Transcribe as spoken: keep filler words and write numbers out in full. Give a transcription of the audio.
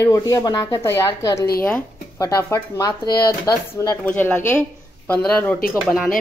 रोटियां बनाकर तैयार कर ली है फटाफट, मात्र दस मिनट मुझे लगे पंद्रह रोटी को बनाने।